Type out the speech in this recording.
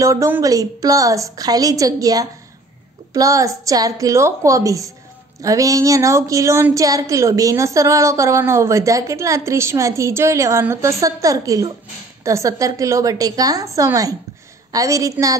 ડુંગળી પ્લસ ખાલી જગ્યા પ્લસ 4 કિલો કોબીજ. હવે અહીંયા 9 કિલો અને 4 કિલો બેનો સરવાળો કરવાનો, વધા કેટલા 30માંથી જોઈ લેવાનું, તો 17 કિલો. તો 17 કિલો બટેકા સમાય. આવી રીતના.